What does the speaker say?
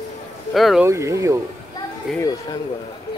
二楼也有餐馆。